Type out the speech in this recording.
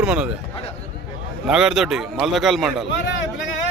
మనది నాగర్దొడ్డి, మల్దకల్ మండల్.